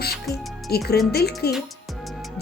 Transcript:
І крендельки.